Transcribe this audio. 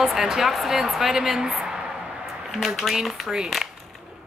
Antioxidants, vitamins, and they're grain-free.